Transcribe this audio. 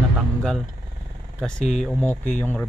Natanggal kasi umokay yung.